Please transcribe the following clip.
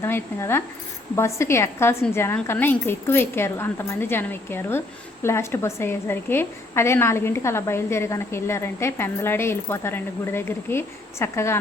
అర్థమవుతుంది కదా, బస్సుకి ఎక్కాల్సిన జనం కన్నా ఇంకా ఎక్కువ ఎక్కారు, అంతమంది జనం ఎక్కారు లాస్ట్ బస్సు అయ్యేసరికి. అదే 4ంటికి అలా బయలుదేరి కనుక వెళ్ళారంటే పెందలాడే వెళ్ళిపోతారండి గుడి దగ్గరికి చక్కగా.